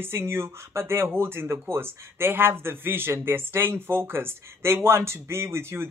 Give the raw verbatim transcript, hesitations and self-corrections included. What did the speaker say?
Missing you, but they're holding the course. They have the vision. They're staying focused. They want to be with you.